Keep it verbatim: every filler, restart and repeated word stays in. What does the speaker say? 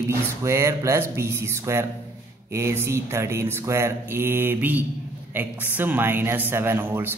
B square plus B C square, A C thirteen square, A B x minus seven whole.